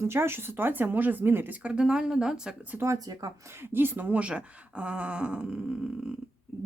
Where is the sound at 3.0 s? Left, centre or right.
Right.